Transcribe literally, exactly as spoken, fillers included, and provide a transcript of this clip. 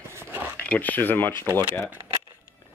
Which isn't much to look at.